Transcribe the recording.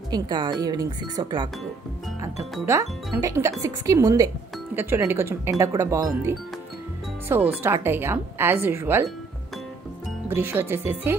ఇంకా evening 6 o'clock అంతా కూడా, అంటే ఇంకా 6కి ముందే. ఇంకా చూడండి కొంచెం ఎండ కూడా బాగుంది. సో స్టార్ట్ అయ్యాం యాజ్ యూజువల్. గ్రీష్ వచ్చేసేసి.